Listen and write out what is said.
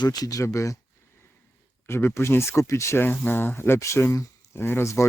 Rzucić, żeby później skupić się na lepszym rozwoju.